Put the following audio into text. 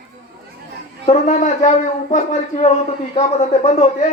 तरुणांना ज्यावेळी उपासमारीची वेळ होत होती, कामधंदे बंद होते.